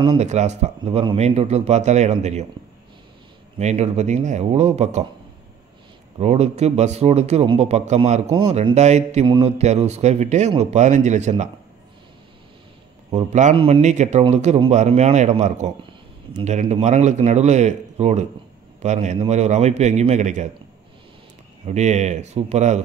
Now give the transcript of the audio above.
இந்த கிராஸ் தான். இந்த பாருங்கள், மெயின் ரோட்டில் பார்த்தாலே இடம் தெரியும். மெயின் ரோடு பார்த்திங்கன்னா எவ்வளோ பக்கம், ரோடுக்கு பஸ் ரோடுக்கு ரொம்ப பக்கமாக இருக்கும். 2360 ஸ்கொயர் ஃபீட்டே உங்களுக்கு 15 லட்சம் தான். ஒரு பிளான் பண்ணி கட்டுறவங்களுக்கு ரொம்ப அருமையான இடமா இருக்கும். இந்த ரெண்டு மரங்களுக்கு நடுவில் ரோடு பாருங்கள். இந்த மாதிரி ஒரு அமைப்பு எங்கேயுமே கிடைக்காது. அப்படியே சூப்பராக.